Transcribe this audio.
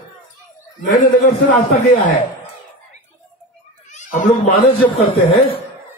नरेंद्र नगर से रास्ता गया है। हम लोग मानस जब करते हैं।